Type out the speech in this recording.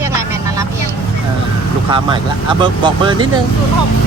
รียก LINE MAN มารับเอง ลูกค้ามาอีกแล้วอ่ะเบอร์บอกเบอร์นิดนึง 06